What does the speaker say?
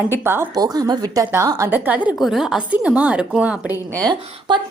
கண்டிப்பா போகாம விட்டாதான் அந்த கதிருக்கு ஒரு அசிங்கமா இருக்கும் அப்படின்னு.